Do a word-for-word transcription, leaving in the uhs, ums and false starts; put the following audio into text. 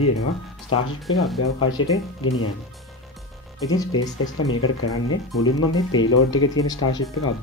එනවා ස්ටාර්ෂිප් එක අභ්‍යවකාශයට ගෙනියන්න. ඉතින් ස්පේස්එක්ස් ලා මේකට කරන්නේ මුලින්ම මේ පේලෝඩ් එකේ තියෙන ස්ටාර්ෂිප් එක.